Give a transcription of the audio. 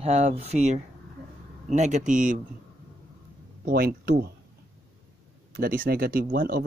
Have here negative 0.2. That is negative 1 over